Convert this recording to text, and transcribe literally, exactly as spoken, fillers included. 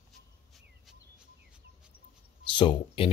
So in